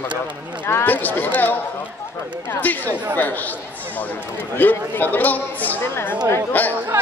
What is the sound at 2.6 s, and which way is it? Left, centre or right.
Speech, left.